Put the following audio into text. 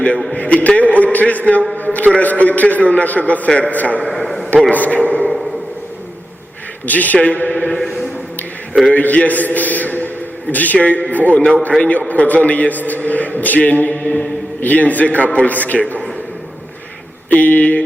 I tę ojczyznę, która jest ojczyzną naszego serca, Polskę. Dzisiaj na Ukrainie obchodzony jest Dzień Języka Polskiego. I